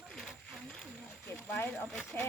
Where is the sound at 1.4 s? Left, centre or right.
Left.